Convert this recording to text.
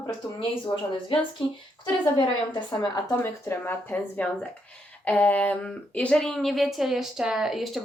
Po prostu mniej złożone związki, które zawierają te same atomy, które ma ten związek. Jeżeli nie wiecie jeszcze.